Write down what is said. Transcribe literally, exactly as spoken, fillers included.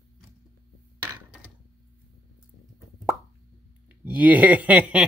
Yeah.